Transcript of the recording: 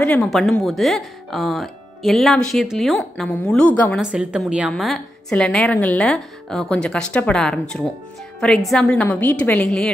நம்ம பண்ணும்போது எல்லா விஷயத்துலேயும் நம்ம முழு கவனம் செலுத்த முடியாமல் சில நேரங்களில் கொஞ்சம் கஷ்டப்பட ஆரம்பிச்சிருவோம். ஃபார் எக்ஸாம்பிள், நம்ம வீட்டு வேலைகளையே.